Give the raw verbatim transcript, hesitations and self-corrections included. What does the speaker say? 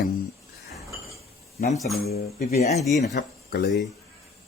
นำเสนอ พี พี ไอ ดี นะครับ ก็เลย